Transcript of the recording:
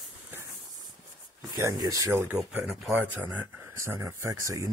You can't just really go putting a part on it. It's not going to fix it. You